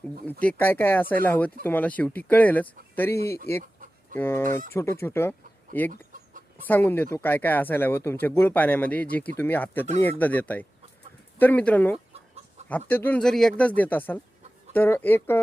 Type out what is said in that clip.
ते काय काय असायला हवं ते तुम्हाला शेवटी कळेलच. तरी एक छोटं छोटं एक सांगून देतो काय काय असायला हवं तुमच्या गुळ पाण्यामध्ये, जे की तुम्ही हप्त्यातून एकदा देताय. तर मित्रांनो, हप्त्यातून जर एकदाच देत असाल तर एक